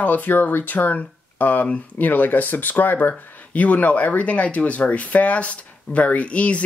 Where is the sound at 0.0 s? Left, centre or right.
Left.